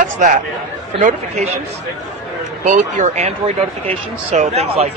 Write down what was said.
That's that. For notifications, both your Android notifications, so things like